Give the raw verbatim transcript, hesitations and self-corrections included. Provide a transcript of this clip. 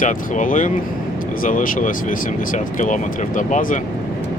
Хвилин, залишилось вісімдесят кілометрів до бази.